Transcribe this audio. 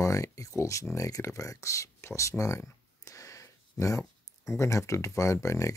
Y equals negative x plus 9. Now, I'm going to have to divide by negative.